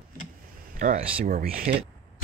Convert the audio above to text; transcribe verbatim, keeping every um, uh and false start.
All right, see where we hit.